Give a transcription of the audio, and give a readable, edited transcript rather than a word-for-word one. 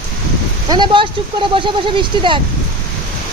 মানে বস, চুপ করে বসে বসে বৃষ্টি দেখ।